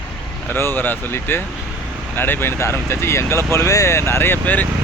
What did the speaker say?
அரோகரா சொல்லிட்டு நடைப்பயணத்தை ஆரம்பிச்சாச்சு. எங்களை போலவே நிறைய பேர்.